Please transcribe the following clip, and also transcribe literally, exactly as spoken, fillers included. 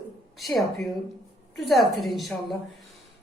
Şey yapıyor, düzeltir inşallah.